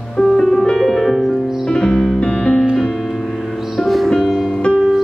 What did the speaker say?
(no speech)